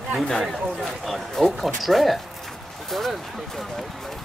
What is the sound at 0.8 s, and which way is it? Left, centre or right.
Speech, centre.